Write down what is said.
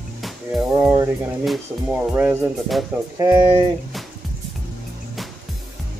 Yeah, we're already going to need some more resin, but that's okay.